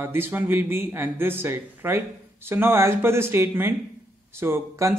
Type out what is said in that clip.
This one will be another side, right? So now as per the statement, so